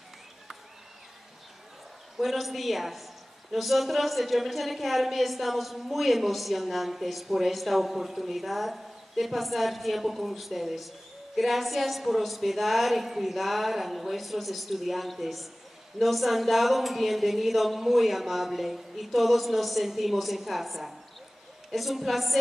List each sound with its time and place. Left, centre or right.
2.1 s a woman's voice: centre